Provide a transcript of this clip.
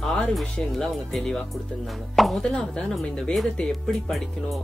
6 விஷயங்களை அவங்க தெளிவா கொடுத்திருந்தாங்க. முதலாவதா நம்ம இந்த வேதத்தை எப்படி படிக்கணும்.